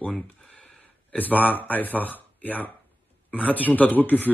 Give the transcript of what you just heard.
Und es war einfach, ja, man hat sich unter Druck gefühlt.